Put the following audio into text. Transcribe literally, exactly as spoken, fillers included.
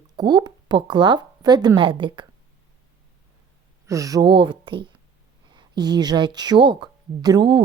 Куб поклав ведмедик? Жовтий. Їжачок другий.